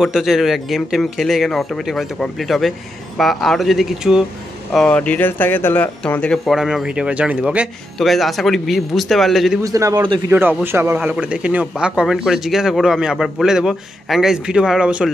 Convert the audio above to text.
করতে হচ্ছে, গেম টেম খেলে এখানে অটোমেটিক হয়তো কমপ্লিট হবে, বা আরও যদি কিছু ডিটেলস থাকে তাহলে তোমাদেরকে পরে আমি ভিডিও করে জানিয়ে দেবো। ওকে, তো গাইজ আশা করি বুঝতে পারলে, যদি বুঝতে না পারো তো ভিডিওটা অবশ্যই আবার ভালো করে দেখে নিও বা কমেন্ট করে জিজ্ঞাসা করো, আমি আবার বলে দেবো। And guys video ভালো লাগলে অবশ্যই।